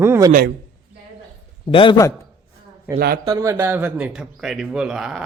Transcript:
શું બનાવ્યું? દાળ ભાત. એટલે અત્યારમાં દાળ ભાત નહીં ઠપકારી, બોલો. આ.